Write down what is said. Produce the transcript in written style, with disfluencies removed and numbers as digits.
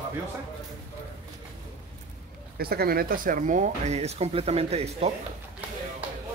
Rabiosa. Esta camioneta se armó, es completamente stock.